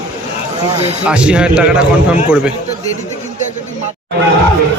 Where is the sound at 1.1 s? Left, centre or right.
Centre.